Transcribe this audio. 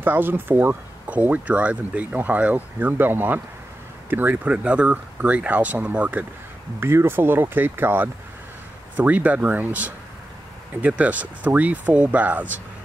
1004 Colwick Drive in Dayton, Ohio, here in Belmont. Getting ready to put another great house on the market. Beautiful little Cape Cod, 3 bedrooms, and get this, 3 full baths.